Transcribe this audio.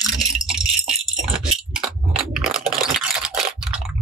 (no speech)